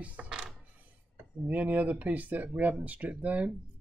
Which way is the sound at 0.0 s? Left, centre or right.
Right.